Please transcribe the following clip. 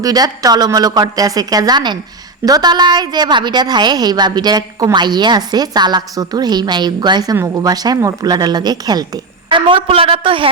দুইটা টলমলো করতে আছে কে জানেন? দোতলায় যে ভাবিটা থাকে সেই ভাবিটার এক মাইয়ে আছে চালাক চতুর, সেই মাইয়ে গয়েছে মগু বাসায় মোর পোলাটার লগে খেলতে। আর মোর পোলাটা তো।